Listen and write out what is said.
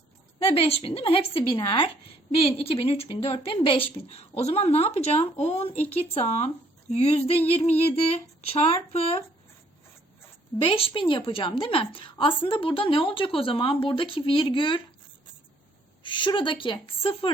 ve 5000 değil mi? Hepsi biner. 1000, 2000, 3000, 4000, 5000. O zaman ne yapacağım? 12 tam %27 çarpı 5000 yapacağım, değil mi? Aslında burada ne olacak o zaman? Buradaki virgül şuradaki 0.